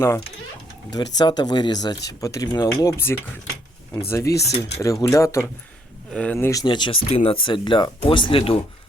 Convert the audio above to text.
Дверцята вирізати, потрібно лобзик, завіси, регулятор. Нижня частина — це для посліду.